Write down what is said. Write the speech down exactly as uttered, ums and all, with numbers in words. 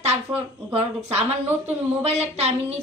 তারপর ঘরে ঢুকছে। আমার নতুন মোবাইল একটা আমি।